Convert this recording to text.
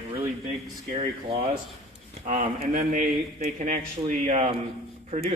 Really big, scary claws. And then they can actually produce.